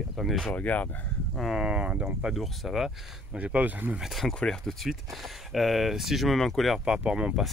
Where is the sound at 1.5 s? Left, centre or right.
Centre.